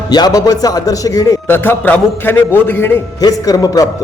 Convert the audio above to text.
याबाबतचा आदर्श घेणे तथा प्रामुख्याने बोध घेणे हेच कर्मप्राप्त.